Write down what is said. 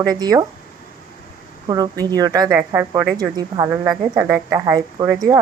করে দিও। পুরো ভিডিওটা দেখার পরে যদি ভালো লাগে তাহলে একটা হাইপ করে দিও।